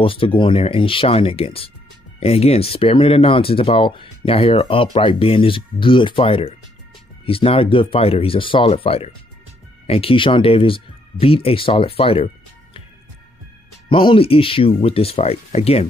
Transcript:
To go in there and shine against. And again, spare me the nonsense about Nyair Upright being this good fighter. He's not a good fighter. He's a solid fighter. And Keyshawn Davis beat a solid fighter. My only issue with this fight, again,